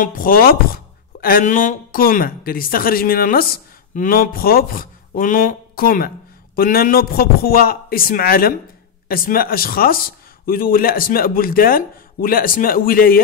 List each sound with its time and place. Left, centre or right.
0.0 s speech: left